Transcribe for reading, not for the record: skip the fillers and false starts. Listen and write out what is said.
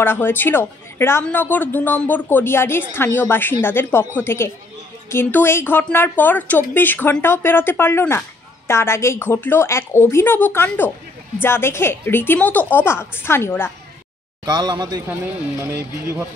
করা হয়েছিল রামনগর ২ নম্বর কলিয়ারির স্থানীয় বাসিন্দাদের পক্ষ থেকে। কিন্তু এই ঘটনার পর 24 ঘন্টাও পেরোতে পারল না, তার আগেই ঘটল এক অভিনব কাণ্ড, যা দেখে রীতিমতো অবাক স্থানীয়রা। কাল আমাদের এখানে মানে বিজলি ঘর।